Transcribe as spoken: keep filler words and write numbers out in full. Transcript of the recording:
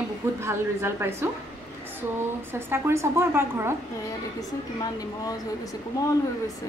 বহুত ভাল ৰিজাল্ট পাইছোঁ। চ' চেষ্টা কৰি চাব এবাৰ ঘৰত। এয়া দেখিছে কিমান নিমজ হৈ গৈছে, কোমল হৈ গৈছে।